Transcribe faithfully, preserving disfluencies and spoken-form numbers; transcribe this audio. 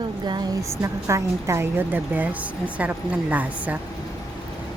So guys, nakakain tayo, the best. Ang sarap ng lasa.